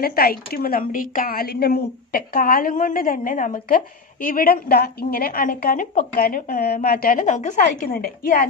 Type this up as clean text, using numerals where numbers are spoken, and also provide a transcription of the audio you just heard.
തയ്ക്കുമ്പോൾ നമ്മുടെ ഈ കാലിന്റെ മുട്ട് കാലും കൊണ്ട് തന്നെ നമുക്ക് ഇവിടം ദാ ഇങ്ങനെ അനക്കാനും പൊക്കാനും മാറ്റാനും നമുക്ക് സാധിക്കുന്നുണ്ട്. ഈ